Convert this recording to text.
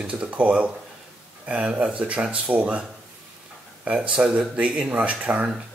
Into the coil of the transformer so that the inrush current